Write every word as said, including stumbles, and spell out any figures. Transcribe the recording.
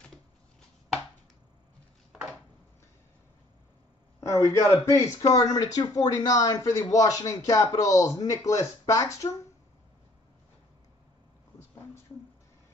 All right, we've got a base card number to two forty-nine for the Washington Capitals, Nicklas Backstrom. Nicklas Backstrom.